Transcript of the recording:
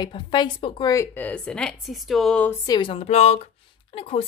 Facebook group, there's an Etsy store, series on the blog, and of course